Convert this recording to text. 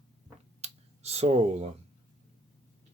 Соула.